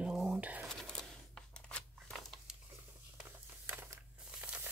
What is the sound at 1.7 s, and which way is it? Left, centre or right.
Scissors, left.